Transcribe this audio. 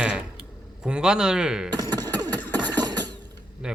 공간을, 네,